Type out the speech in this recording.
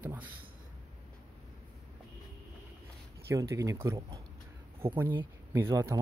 ってます。基本的に黒。ここに水はたま